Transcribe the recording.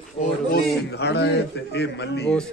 और वो सिंघाड़ा है ते ये मल्ली है।